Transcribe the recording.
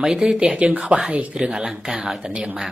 អីទេផ្ទះយើងខ្វះអីគ្រឿងអលង្ការឲ្យតានាងមក។